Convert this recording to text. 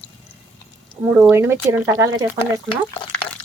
3 ఎండుమిర్చి 2 సగాలుగా చేసుకొని వేసుకుందాం.